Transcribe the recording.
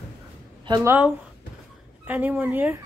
Hello? Anyone here?